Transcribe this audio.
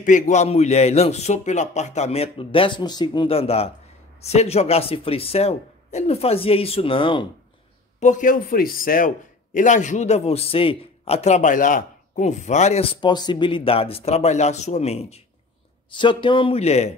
Pegou a mulher e lançou pelo apartamento do 12º andar. Se ele jogasse Freecell, ele não fazia isso não. Porque o Freecell, ele ajuda você a trabalhar com várias possibilidades, trabalhar a sua mente. Se eu tenho uma mulher